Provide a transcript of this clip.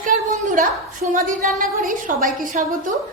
নমস্কার বন্ধুরা, সোমাদির রান্নাঘরে সবাইকে স্বাগত।